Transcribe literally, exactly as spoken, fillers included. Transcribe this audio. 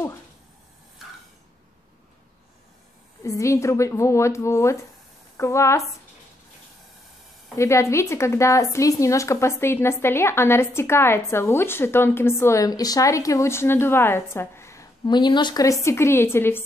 Сдвинь трубы. Вот, вот. Класс. Ребят, видите, когда слизь немножко постоит на столе, она растекается лучше тонким слоем, и шарики лучше надуваются. Мы немножко рассекретили.